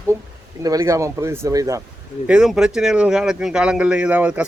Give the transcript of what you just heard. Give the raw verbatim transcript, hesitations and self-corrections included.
இந்த வலிகாமம் பிரதேச சபை தான். எதுவும் பிரச்சனைகள் காலங்களில் ஏதாவது.